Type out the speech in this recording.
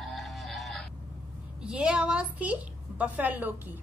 ये आवाज थी बफेलो की।